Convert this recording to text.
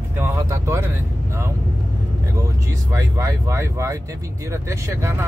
Tem uma rotatória, né? Não. É igual eu disse, vai, vai, vai, vai o tempo inteiro até chegar na